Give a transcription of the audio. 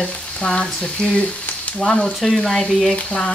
Plants, a few, one or two maybe eggplant.